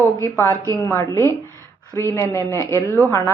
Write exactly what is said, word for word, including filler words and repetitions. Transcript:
ಹೋಗಿ ಪಾರ್ಕಿಂಗ್ ಮಾಡಲಿ, ಫ್ರೀನೇನೆ, ಎಲ್ಲೂ ಹಣ.